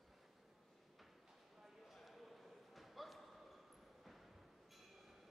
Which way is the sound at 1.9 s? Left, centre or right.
Centre.